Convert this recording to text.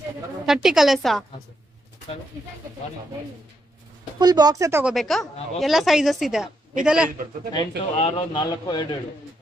30 ಕಲರ್ಸಾ? Full ಬಾಕ್ಸೇ ತಗೋಬೇಕಾ? ಎಲ್ಲ sizes ಇದೆ ಇದೆಲ್ಲ. 8 6 4 2 2.